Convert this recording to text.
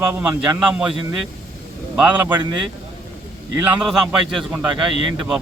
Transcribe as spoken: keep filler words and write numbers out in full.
బాబు మన జెండా మోసింది, బాధలు పడింది, వీళ్ళందరూ సంపాదించేసుకుంటాక ఏంటి బాబు?